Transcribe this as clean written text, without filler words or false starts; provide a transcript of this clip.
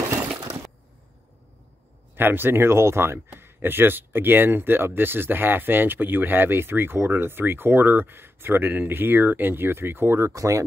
Had them sitting here the whole time. It's just, again, this is the half inch, but you would have a 3/4 to 3/4, threaded into here, into your 3/4, clamp.